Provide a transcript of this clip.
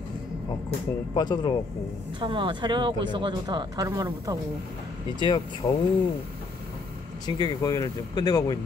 아, 그거 빠져들어갖고. 차마 촬영하고 있어가지고 다 다른 말을 못하고. 이제야 겨우 진격의 거인을 좀 끝내가고 있네.